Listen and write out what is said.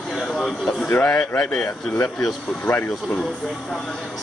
Right there, to the left of your spoon, right of your spoon.